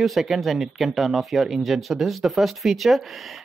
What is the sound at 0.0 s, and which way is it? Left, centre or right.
Speech, centre.